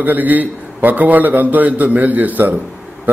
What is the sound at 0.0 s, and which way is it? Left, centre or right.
A man's voice, right.